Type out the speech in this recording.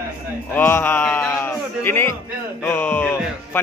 Wah, ini oh.